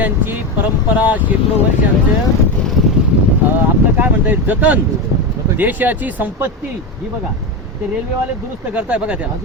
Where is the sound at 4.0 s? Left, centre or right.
Right.